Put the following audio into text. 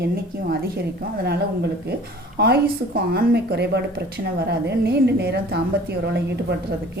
எண்ணிக்கையும் அதிகரிக்கும். அதனால் உங்களுக்கு ஆயுசுக்கும் ஆண்மை குறைபாடு பிரச்சனை வராது. நீண்ட நேரம் தாம்பத்திய உறவில் ஈடுபடுறதுக்கு.